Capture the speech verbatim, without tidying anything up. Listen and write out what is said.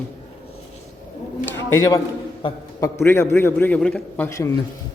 Ece bak. Bak bak buraya gel, buraya gel, buraya gel, buraya gel. Bak şimdi.